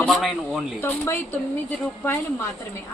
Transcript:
99 only. 99 రూపాయలు మాత్రమే.